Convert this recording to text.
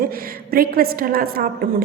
பிரேக்ஃபாஸ்ட்டெல்லாம் சாப்பிட்டு.